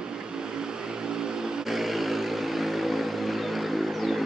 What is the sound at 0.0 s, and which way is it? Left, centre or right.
Vehicle, centre.